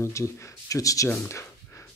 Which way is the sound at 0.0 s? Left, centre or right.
Left.